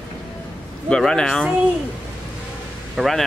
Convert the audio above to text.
But right now,